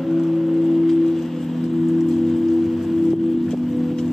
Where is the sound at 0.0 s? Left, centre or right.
Centre.